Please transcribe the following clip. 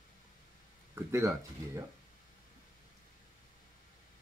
그때가 집이에요?